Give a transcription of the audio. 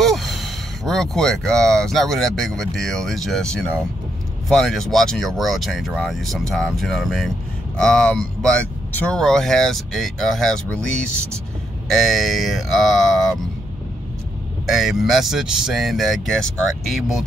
Real quick, it's not really that big of a deal. It's just, you know, funny just watching your world change around you sometimes, you know what I mean? But Turo has released a message saying that guests are able